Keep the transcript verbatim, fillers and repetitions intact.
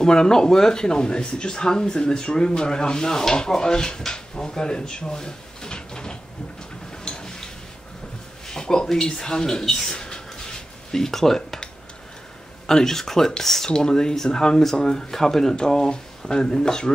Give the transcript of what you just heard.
And when I'm not working on this, it just hangs in this room where I am now. I've got a, I'll get it and show you. I've got these hangers that you clip, and it just clips to one of these and hangs on a cabinet door um, in this room.